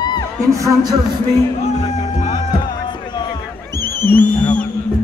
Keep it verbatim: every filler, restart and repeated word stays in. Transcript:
In front of me.